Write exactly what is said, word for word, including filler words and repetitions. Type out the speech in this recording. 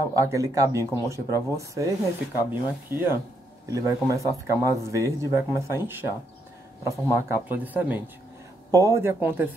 Aquele cabinho que eu mostrei pra vocês, né? Esse cabinho aqui, ó, ele vai começar a ficar mais verde e vai começar a inchar para formar a cápsula de semente. Pode acontecer